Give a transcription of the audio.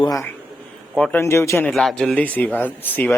હા, કોટન જેવું છે ને, એટલે આ જલ્દી સીવાય.